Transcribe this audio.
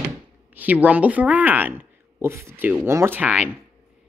He rumbles around. Let's do one more time.